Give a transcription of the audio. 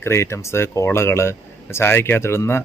Bakery items, കോളകൾ, ചായക്കകത്തിടുന്ന.